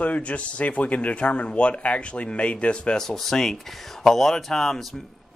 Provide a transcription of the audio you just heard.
Just to see if we can determine what actually made this vessel sink. A lot of times,